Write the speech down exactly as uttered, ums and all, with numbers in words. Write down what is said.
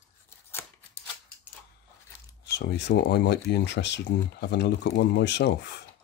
So he thought I might be interested in having a look at one myself.